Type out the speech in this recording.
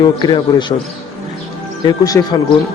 ও ক্রীড়া পরিষদ। 21শে ফাল্গুন।